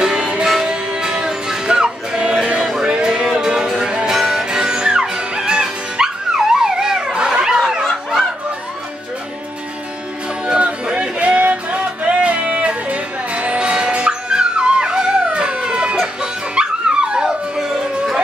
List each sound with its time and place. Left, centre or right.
0.0 s music: centre
4.5 s music: centre
6.3 s dog: centre
10.4 s music: right
11.1 s a sound: right
11.7 s music: right
13.6 s music: right
17.6 s howl: centre